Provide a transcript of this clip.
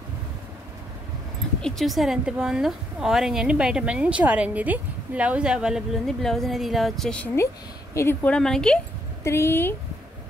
ఇది చూసారు ఎంత బాగుందో, ఆరెంజ్ అండి, బయట మంచి ఆరెంజ్. ఇది బ్లౌజ్ అవైలబుల్ ఉంది. బ్లౌజ్ అనేది ఇలా వచ్చేసింది. ఇది కూడా మనకి 3.